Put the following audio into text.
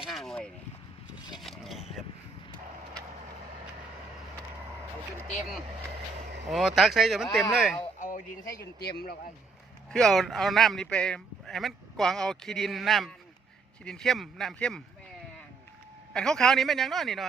ห้างไว้นี่ นี่ครับ เอาจนเต็ม โอ้ตักใส่จนมันเต็มเลย เอาดินใส่จนเต็มแล้วก็ คือเอาน้ำนี่ไปให้มันกวางเอาขี้ดินน้ำขี้ดินเข้มน้ำเข้ม แม่น อันขาวๆนี่แม่นหยังเนาะนี่เนาะ